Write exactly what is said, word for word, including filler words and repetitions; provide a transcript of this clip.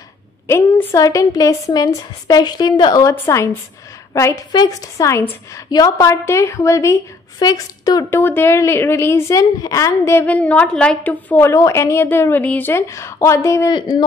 In certain placements, especially in the earth signs, right, fixed signs, your partner will be fixed to, to their religion and they will not like to follow any other religion, or they will